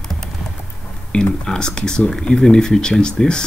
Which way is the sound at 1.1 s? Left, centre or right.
Centre.